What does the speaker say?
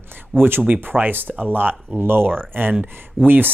which will be priced a lot lower. And we've